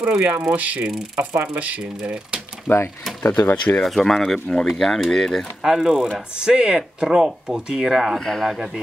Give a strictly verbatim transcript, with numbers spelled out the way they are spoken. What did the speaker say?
Proviamo a, scend- a farla scendere. Vai, intanto vi faccio vedere la sua mano che muove i cambi, vedete? Allora, se è troppo tirata la catena,